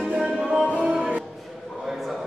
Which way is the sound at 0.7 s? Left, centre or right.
Centre.